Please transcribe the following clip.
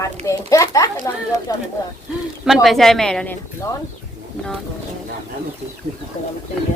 แดง นอนเดียวจนเมื่อ มันไปใช่แม่แล้วเนี่ย นอน นอน ตื่น.